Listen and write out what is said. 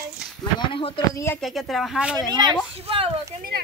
Mañana es otro día que hay que trabajarlo de nuevo.